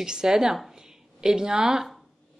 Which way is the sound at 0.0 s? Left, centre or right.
Centre.